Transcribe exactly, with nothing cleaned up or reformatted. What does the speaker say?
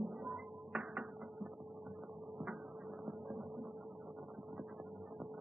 (no speech)